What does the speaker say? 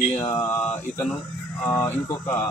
ఇతను ఇంకొక.